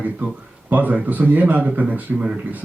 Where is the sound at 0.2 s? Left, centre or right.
Right.